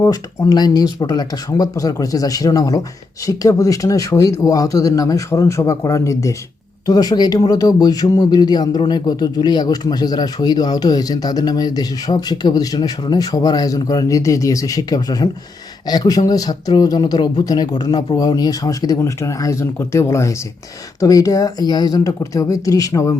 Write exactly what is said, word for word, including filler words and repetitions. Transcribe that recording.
Post online news portal একটা সংবাদ প্রচার করেছে, যার শিরোনাম হলো শিক্ষা প্রতিষ্ঠানের শহীদ ও আহতদের নামে স্মরণসভা করার নির্দেশ। তো দর্শক, এটি মূলত বৈষম্য বিরোধী আন্দোলনে গত জুলাই আগস্ট মাসে যারা শহীদ ও আহত হয়েছেন তাদের নামে দেশের সব শিক্ষা প্রতিষ্ঠানের স্মরণে সভার আয়োজন করার নির্দেশ দিয়েছে শিক্ষা প্রশাসন। একই সঙ্গে ছাত্র জনতার অভ্যুত্থানের ঘটনা প্রবাহ নিয়ে সাংস্কৃতিক অনুষ্ঠানের আয়োজন করতেও বলা হয়েছে। তবে এটা এই আয়োজনটা করতে হবে তিরিশ নভেম্বর।